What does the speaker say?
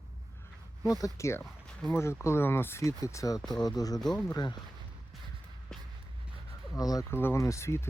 Ну таке. Може, коли воно світиться, то дуже добре. Але коли воно світиться,